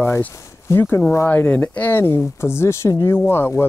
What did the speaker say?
You can ride in any position you want, whether